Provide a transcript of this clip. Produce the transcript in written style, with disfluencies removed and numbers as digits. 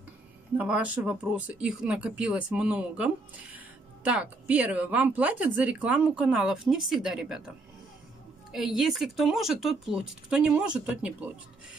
На ваши вопросы. Их накопилось много. Так, первое. Вам платят за рекламу каналов? Не всегда, ребята. Если кто может, тот платит. Кто не может, тот не платит.